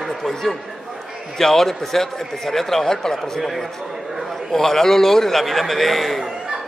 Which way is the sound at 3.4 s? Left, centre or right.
Centre.